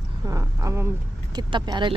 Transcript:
हाँ, अब हम कितना प्यारा।